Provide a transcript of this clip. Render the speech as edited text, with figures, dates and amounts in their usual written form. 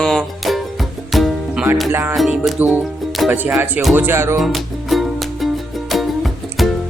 માટલા ની બધું. પછી આ છે ઓજારો.